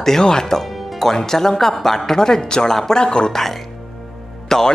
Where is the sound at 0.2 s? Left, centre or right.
Left.